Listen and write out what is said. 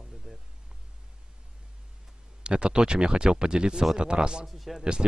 Это то, чем я хотел поделиться в этот раз. Если